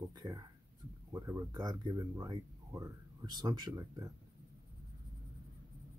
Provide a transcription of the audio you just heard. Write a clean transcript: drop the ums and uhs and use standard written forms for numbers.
Care, whatever God-given right or something like that.